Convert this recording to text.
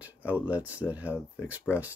outlets that have expressed